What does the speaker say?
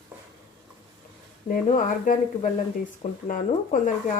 నేను ఆర్గానిక్ బెల్లం తీసుకుంటున్నాను. కొందరికి.